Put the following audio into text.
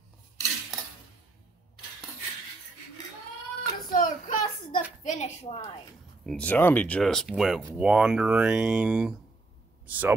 Motosaur crosses the finish line. And Zombie just went wandering.